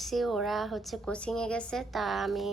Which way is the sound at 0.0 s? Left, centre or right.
Centre.